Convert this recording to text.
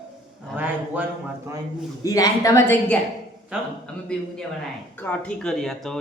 હવે આ હોવાનું મારે તો અહીં ઈ રાહી તમે જગ્યા. ચમ? અમે બે મુદ્દે બનાય. કાઠી કરી આ તો.